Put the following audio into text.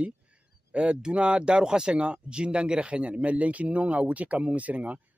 Duna daru xasenga, jindangere xeɲani. Mais lenki nonga wuti kamungi siringa.